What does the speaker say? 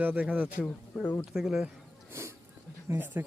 যা দেখা যাচ্ছে উপরে উঠতে গেলে নিচ থেকে।